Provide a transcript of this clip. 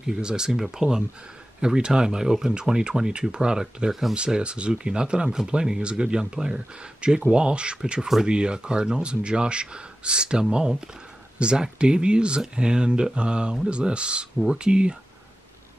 Because I seem to pull him every time I open 2022 product. There comes Seiya Suzuki. Not that I'm complaining. He's a good young player. Jake Walsh, pitcher for the Cardinals, and Josh Stamont. Zach Davies, and what is this? Rookie.